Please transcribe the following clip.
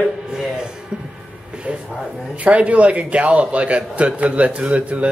Yeah. It's hard, man. Try to do like a gallop, like a.